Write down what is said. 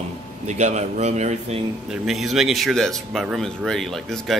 They got my room and everything. He's making sure that my room is ready. Like, this guy.